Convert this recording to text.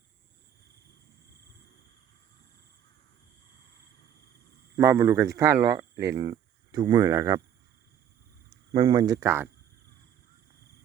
บ่าวบรรลุก็สิพาเลาะเล่นทุกมื้อแหละครับ เบิ่งบรรยากาศ